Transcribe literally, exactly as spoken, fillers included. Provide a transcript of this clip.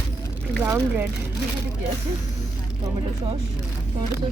Brown bread. কি আছে? Tomato sauce, tomato sauce.